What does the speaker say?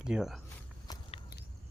เยอะ